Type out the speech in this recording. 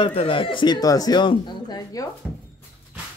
La situación. O sea, yo.